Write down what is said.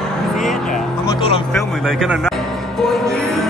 Is he in yet? Oh my god, I'm filming, they're gonna know.